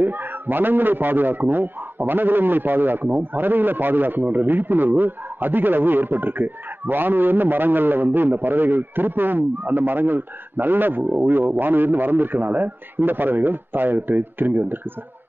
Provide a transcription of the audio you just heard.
வனங்களை பாதுகாக்கணும், வனவிலங்குகளை பாதுகாக்கணும், பறவைகளை பாதுகாக்கணுன்ற விழிப்புணர்வு அதிக அளவு ஏற்பட்டிருக்கு. வானுயர்ந்த மரங்கள்ல வந்து இந்த பறவைகள் திருப்பவும் அந்த மரங்கள் நல்ல வானுயர்ந்து வளர்ந்திருக்கனால இந்த பறவைகள் தாயகத்தை திரும்பி வந்திருக்கு சார்.